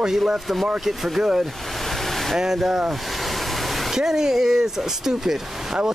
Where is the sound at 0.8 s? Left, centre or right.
Centre.